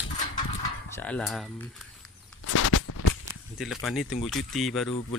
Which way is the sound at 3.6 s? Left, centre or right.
Centre.